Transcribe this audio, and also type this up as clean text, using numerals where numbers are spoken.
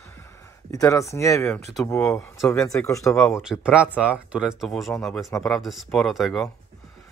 I teraz nie wiem, czy tu było co więcej kosztowało, czy praca, która jest tu włożona, bo jest naprawdę sporo tego.